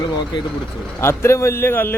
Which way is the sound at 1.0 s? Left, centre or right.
Left.